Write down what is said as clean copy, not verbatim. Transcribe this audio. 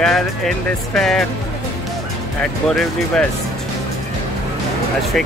We are in this fair at Borivali West. Ashfik.